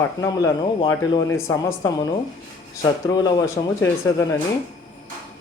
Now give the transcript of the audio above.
పట్టణములను వాటిలోని సమస్తమును శత్రువుల వశము చేసెదనని.